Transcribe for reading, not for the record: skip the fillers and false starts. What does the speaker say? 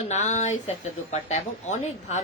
Nice একটা দোপাট্টা এবং অনেক ভালো।